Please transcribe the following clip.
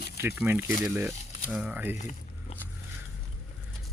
Treatment केलेलं आहे हे.